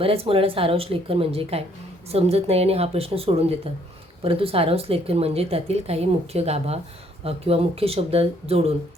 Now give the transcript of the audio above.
बऱ्याच मुलांना सारांश लेखन म्हणजे काय समजत नाही आणि हा प्रश्न सोडून देतात. परंतु सारांश लेखन म्हणजे त्यातील काही मुख्य गाभा किंवा मुख्य शब्द जोडून.